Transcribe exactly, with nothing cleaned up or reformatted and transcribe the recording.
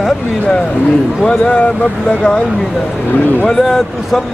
همنا ولا مبلغ علمنا ولا تسلط.